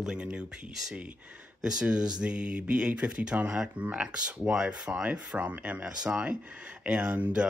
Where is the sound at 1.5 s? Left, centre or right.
Centre.